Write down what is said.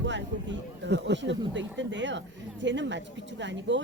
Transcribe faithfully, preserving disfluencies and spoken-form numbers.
알고 계- 어, 오시는 분도 있던데요. 쟤는 마추픽추가 아니고.